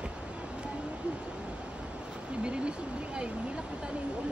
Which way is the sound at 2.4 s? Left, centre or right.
Right.